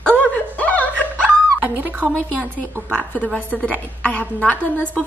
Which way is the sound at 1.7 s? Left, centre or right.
Right.